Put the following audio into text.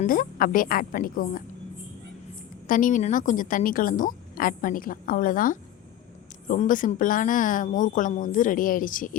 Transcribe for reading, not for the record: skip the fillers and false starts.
வந்து அப்படியே ஆட் பண்ணிக்கோங்க. தண்ணி வேணும்னா கொஞ்சம் தண்ணி கலந்தும் ஆட் பண்ணிக்கலாம். அவ்வளோதான், ரொம்ப சிம்பிளான மோர் குழம்பு வந்து ரெடி ஆகிடுச்சு.